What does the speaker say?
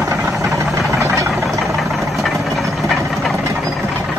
(no speech)